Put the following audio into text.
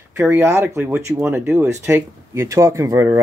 Periodically, what you want to do is take your torque converter